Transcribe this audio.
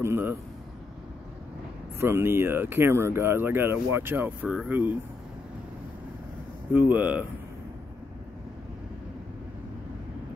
From the camera guys. I gotta watch out for who.